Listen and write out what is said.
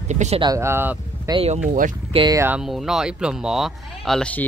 Ces peb sawv daws peb yuav mus ua ke mus noj ib pluag mov lossis.